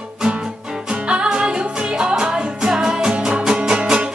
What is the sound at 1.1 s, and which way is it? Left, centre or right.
Music, right.